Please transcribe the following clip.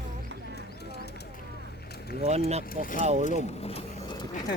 ร้อนนักก็เข้าร่ม